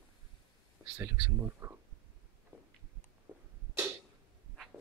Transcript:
Questo è Luxemburgo.